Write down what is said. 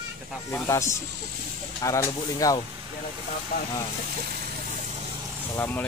Lintas arah Lubuk Linggau. Nah. Assalamualaikum.